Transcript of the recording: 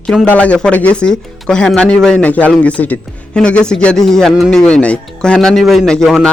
কিরমটা লাগে। পরে গেছি, কয় হ্যাঁ নানির বাড়ি নাকি আলমগীর সিটিত। হেন গেছি, গিয়া দেখি হ্যাঁ নানির বাড়ি নাই। কয় হ্যাঁ নানির বাড়ি নাকি ওখানে।